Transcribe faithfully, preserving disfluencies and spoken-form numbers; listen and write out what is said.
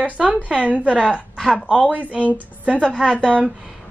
There are some pens that I have always inked since I've had them.